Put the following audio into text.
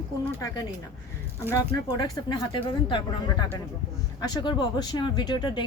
কোনো টাকা নেই না। আমরা আপনার প্রোডাক্টস আপনি হাতে পাবেন, তারপর আমরা টাকা নেব। আশা করবো অবশ্যই আমার ভিডিওটা।